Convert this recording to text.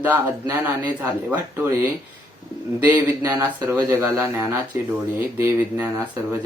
अज्ञानाने झाले वाटोळे, दे विज्ञाना सर्व जगाला ज्ञानाचे डोळे, दे विज्ञाना सर्व.